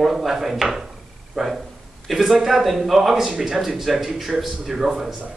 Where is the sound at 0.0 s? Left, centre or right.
Centre.